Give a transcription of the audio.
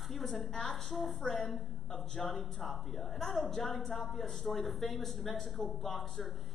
He was an actual friend of Johnny Tapia. And I know Johnny Tapia's story, the famous New Mexico boxer.